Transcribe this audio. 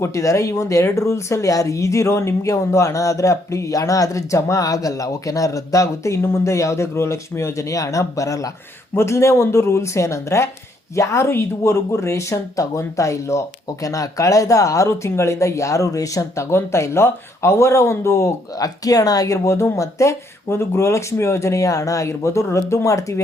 ಕೊಟ್ಟಿದ್ದಾರೆ. ಈ ಒಂದು ಎರಡು ರೂಲ್ಸಲ್ಲಿ ಯಾರು ಇದಿರೋ ನಿಮಗೆ ಒಂದು ಹಣ ಆದರೆ ಜಮಾ ಆಗಲ್ಲ, ಓಕೆನಾ? ರದ್ದಾಗುತ್ತೆ. ಇನ್ನು ಮುಂದೆ ಯಾವುದೇ ಗೃಹಲಕ್ಷ್ಮಿ ಯೋಜನೆಯ ಹಣ ಬರಲ್ಲ. ಮೊದಲನೇ ಒಂದು ರೂಲ್ಸ್ ಏನಂದರೆ, ಯಾರು ಇದುವರೆಗೂ ರೇಷನ್ ತಗೊಂತಾ ಇಲ್ಲೋ, ಓಕೆನಾ, ಕಳೆದ 6 ತಿಂಗಳಿಂದ ಯಾರು ರೇಷನ್ ತಗೊಂತಾ ಇಲ್ಲೋ ಅವರ ಒಂದು ಅಕ್ಕಿ ಹಣ ಆಗಿರ್ಬೋದು ಮತ್ತು ಒಂದು ಗೃಹಲಕ್ಷ್ಮಿ ಯೋಜನೆಯ ಹಣ ಆಗಿರ್ಬೋದು ರದ್ದು ಮಾಡ್ತೀವಿ.